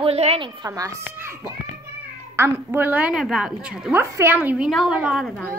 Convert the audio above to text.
We're learning from us. We're learning about each other. We're family. We know a lot about